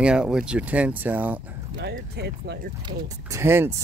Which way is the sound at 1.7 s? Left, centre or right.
Right.